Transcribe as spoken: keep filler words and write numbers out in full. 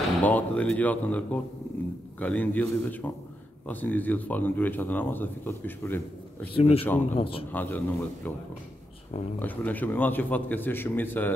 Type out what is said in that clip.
Mbahet edhe ligjërata ndërkohë, ka lind dielli veç më, pas lindjes diellit falën dy rekate namaz dhe fitohet ky shpërblim. Është si me shku në haxh. Haxh edhe numër të plotë. Po. Është shpërblim shumë i madh që fatkeqësisht shumica.